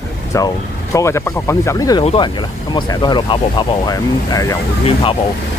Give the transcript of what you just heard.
就嗰個就北角港鐵站，呢度就好多人㗎啦。咁我成日都喺度跑步跑步，係咁遊圈跑步。